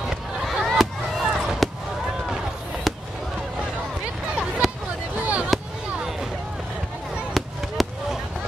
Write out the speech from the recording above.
絶対最後でブーは負けるやん。